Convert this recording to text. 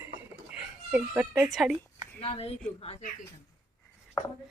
এই পাটটায় ছাড়ি। না না, এই তো ঘাস আছে এখানে।